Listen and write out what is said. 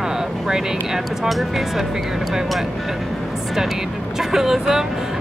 writing and photography, so I figured if I went and studied journalism,